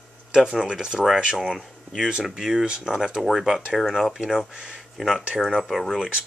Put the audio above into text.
Definitely to thrash on. Use and abuse, not have to worry about tearing up, you know. You're not tearing up a really expensive.